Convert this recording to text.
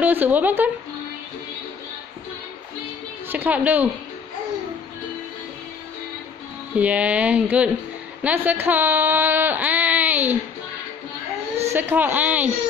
Do ស្រួលមកកូន Circle do. Yeah, good. Now circle eye. Circle eye.